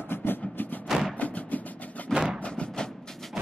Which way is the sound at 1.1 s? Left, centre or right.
Left.